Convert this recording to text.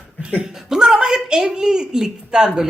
Bunlar ama hep evlilikten böyle.